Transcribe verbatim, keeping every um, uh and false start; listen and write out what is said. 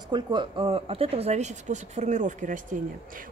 Поскольку от этого зависит способ формировки растения.